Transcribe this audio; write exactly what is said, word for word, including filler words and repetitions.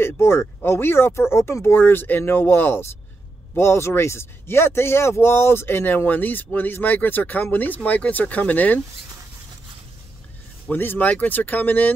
Border. Oh, we are up for open borders and no walls. Walls are racist. Yet they have walls, and then when these when these migrants are come when these migrants are coming in, when these migrants are coming in.